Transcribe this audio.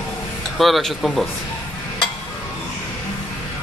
Pokaż, jak się spompowcy.